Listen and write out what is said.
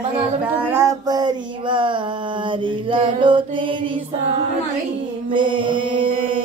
सारा परिवार लाडो तेरी शादी में।